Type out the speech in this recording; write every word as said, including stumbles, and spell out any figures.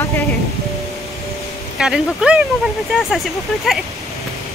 Current bo kroi mobile bo cha sasi bo kroi thai.